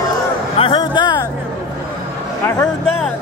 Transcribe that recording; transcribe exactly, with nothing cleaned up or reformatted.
I heard that. I heard that.